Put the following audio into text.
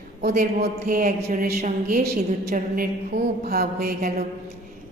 ওদের মধ্যে একজনের সঙ্গে সিঁদুরচরণের খুব ভাব হয়ে গেল।